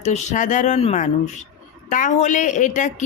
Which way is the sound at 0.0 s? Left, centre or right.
Left.